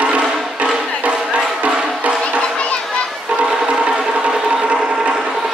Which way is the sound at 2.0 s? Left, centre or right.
Right.